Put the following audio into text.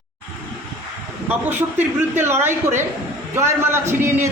অপশক্তির বিরুদ্ধে লড়াই করে জয়ের মালা ছিনিয়ে নিয়ে।